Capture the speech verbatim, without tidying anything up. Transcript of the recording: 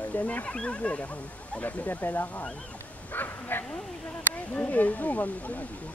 Der nervt wohl sehr, der Hund. Mit der Bellerei. Nee, so war mit dem.